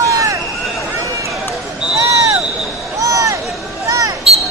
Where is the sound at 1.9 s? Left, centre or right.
Right.